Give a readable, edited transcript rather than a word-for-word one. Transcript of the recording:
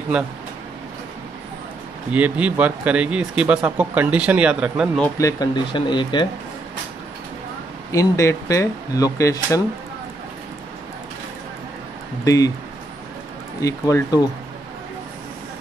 देखना ये भी वर्क करेगी। इसकी बस आपको कंडीशन याद रखना, no play condition एक है, इन डेट पे location D equal to.